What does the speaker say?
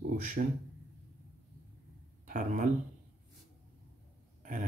Ocean thermal.